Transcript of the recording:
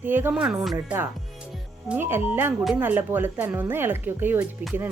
പ്രത്യേക മണമാണ് കേട്ടോ. ഇനി എല്ലാം കൂടി നല്ലപോലെ തന്നെ ഒന്ന് ഇളക്കിയൊക്കെ യോജിപ്പിക്കുന്നുണ്ട്.